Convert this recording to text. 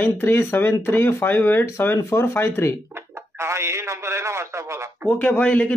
9373587453। हाँ, यही नंबर है ना व्हाट्सएप वाला। ओके भाई, लेकिन।